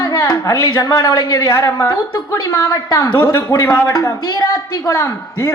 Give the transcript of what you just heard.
அள்ளி சன்மானம் வழங்கியது யாரம்மா? தூத்துக்குடி மாவட்டம். தூத்துக்குடி மாவட்டம் தீராத்திகுளம்.